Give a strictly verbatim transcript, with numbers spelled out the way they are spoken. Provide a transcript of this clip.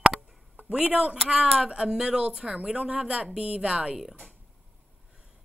We don't have a middle term. We don't have that b value.